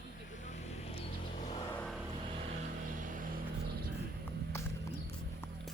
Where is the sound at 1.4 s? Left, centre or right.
Left.